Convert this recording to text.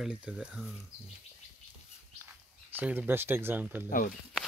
ಬೆಳೀತದೆ. ಸೊ ಇದು best example. ಹೌದು.